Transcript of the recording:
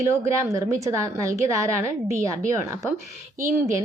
Kilogram നിർമ്മിച്ചതാ നൽകിയതാരാണ്? DRDO ആണ്. അപ്പം Indian